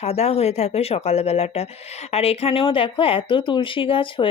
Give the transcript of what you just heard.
সাদা হয়ে থাকে সকালবেলাটা। আর এখানেও দেখো এত তুলসী গাছ হয়ে।